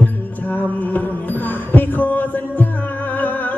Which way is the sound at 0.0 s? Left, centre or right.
Left.